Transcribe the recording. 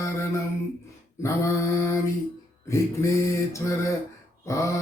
Namami Vigneshwara.